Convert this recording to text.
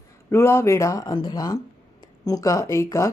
लुळा वेडा आंधळा मुका एका.